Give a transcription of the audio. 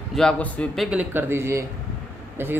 जो आपको स्वीप पे क्लिक कर दीजिए। जैसे।